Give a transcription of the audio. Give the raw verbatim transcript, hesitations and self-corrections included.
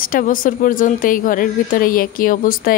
পাঁচটা বছর পর্যন্ত এই ঘরের ভিতরে একই অবস্থা।